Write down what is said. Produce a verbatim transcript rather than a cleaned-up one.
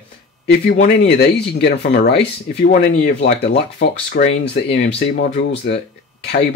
If you want any of these, you can get them from Erase. If you want any of like the Luckfox screens, the E M M C modules, the cable,